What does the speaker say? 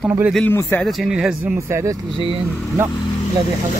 الطوموبيله ديال المساعدات، يعني الهز المساعدات اللي جايين هنا. الله يحفظ.